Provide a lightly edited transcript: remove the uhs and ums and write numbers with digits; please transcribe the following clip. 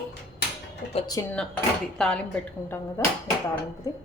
ఒక చిన్న ఇది తాలింపు పెట్టుకుంటాం కదా, ఈ తాలింపుది.